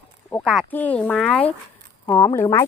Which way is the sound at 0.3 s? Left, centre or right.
Centre.